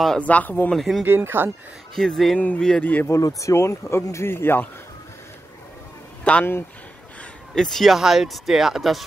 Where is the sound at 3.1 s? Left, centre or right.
Left.